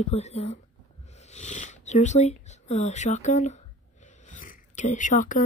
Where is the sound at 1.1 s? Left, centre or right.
Left.